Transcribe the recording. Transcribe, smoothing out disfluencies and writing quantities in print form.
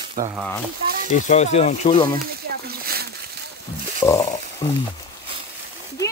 Ajá. Y son chulos, man.